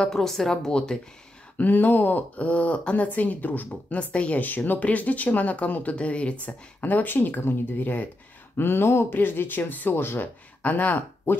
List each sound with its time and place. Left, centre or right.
0.0 s a woman's voice: centre
1.6 s speech: left
4.4 s speech: left
6.4 s speech: left
8.5 s speech: left
9.1 s speech: left
9.9 s speech: left
10.6 s speech: left